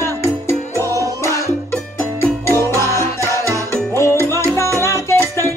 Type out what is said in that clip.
Obatala que está en